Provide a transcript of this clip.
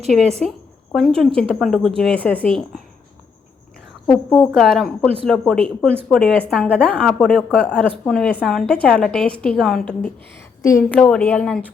వేసి కొంచెం చింతపండు గుజ్జు వేసేసి ఉప్పు కారం పులుసులో పొడి, పులుసు పొడి వేస్తాం కదా, ఆ పొడి ఒక అర స్పూన్ వేసామంటే చాలా టేస్టీగా ఉంటుంది. దీంట్లో వడియాలు.